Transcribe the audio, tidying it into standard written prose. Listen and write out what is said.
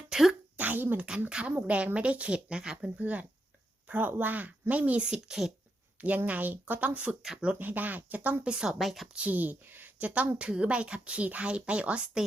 ทึกใจเหมือนกันค่ะหมวกแดงไม่ได้เข็ดนะคะเพื่อนๆ เพราะว่าไม่มีสิทธิ์เข็ด ยังไงก็ต้องฝึกขับรถให้ได้ จะต้องไปสอบใบขับขี่ จะต้องถือใบขับขี่ไทยไปออสเตร